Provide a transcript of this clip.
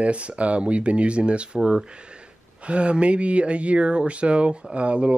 We've been using this for maybe a year or so, a little.